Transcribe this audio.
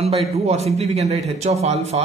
1 by 2, or simply we can write h of alpha.